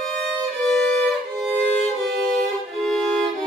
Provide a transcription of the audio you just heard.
(no speech)